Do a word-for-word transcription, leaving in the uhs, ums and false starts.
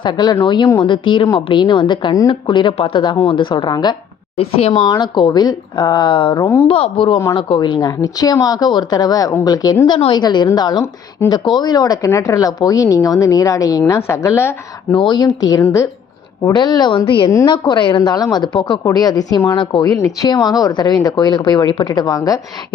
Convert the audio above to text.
சகல நோயும் வந்து தீரும் அப்படின்னு வந்து கண்ணு குளிர பார்த்ததாகவும் வந்து சொல்கிறாங்க. அதிசயமான கோவில், ரொம்ப அபூர்வமான கோவிலுங்க. நிச்சயமாக ஒரு தடவை உங்களுக்கு எந்த நோய்கள் இருந்தாலும் இந்த கோவிலோட கிணற்றுல போய் நீங்கள் வந்து நீராடினீங்கன்னா சகல நோயும் தீர்ந்து உடலில் வந்து என்ன குறை இருந்தாலும் அது போக்கக்கூடிய அதிசயமான கோயில். நிச்சயமாக ஒரு தடவை இந்த கோயிலுக்கு போய் வழிபட்டுட்டு வாங்க.